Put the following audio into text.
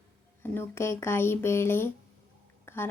ನುಗ್ಗೆಕಾಯಿ ಬೇಳೆ ಖಾರ.